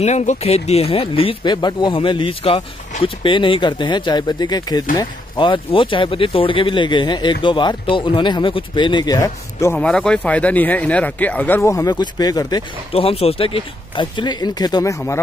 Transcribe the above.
हमने उनको खेत दिए हैं लीज पे, बट वो हमें लीज का कुछ पे नहीं करते हैं चाय पत्ती के खेत में, और वो चाय पत्ती तोड़ के भी ले गए हैं एक दो बार, तो उन्होंने हमें कुछ पे नहीं किया है, तो हमारा कोई फायदा नहीं है इन्हें रख के। अगर वो हमें कुछ पे करते तो हम सोचते कि एक्चुअली इन खेतों में हमारा।